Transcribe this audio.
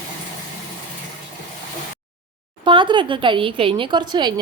പാത്രമൊക്കെ കഴുകി കഴിഞ്ഞ് കുറച്ച് കഴിഞ്ഞ്.